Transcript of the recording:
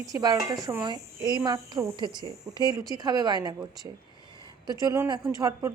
12টার সময়, এই মাত্র উঠেছে, উঠেই লুচি খাবে বায়না করছে। তো চলুন এখন ঝটপট।